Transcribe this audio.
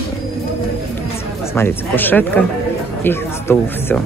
Смотрите, кушетка и стул, все.